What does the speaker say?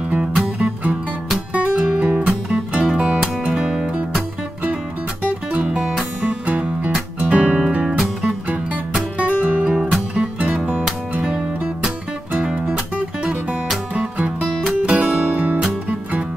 (no speech)